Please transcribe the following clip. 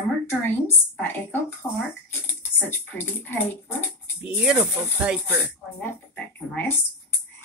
Summer Dreams by Echo Park. Such pretty paper. Beautiful paper. Clean up, but that can last.